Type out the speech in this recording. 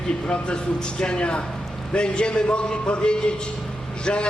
Proces uczczenia będziemy mogli powiedzieć, że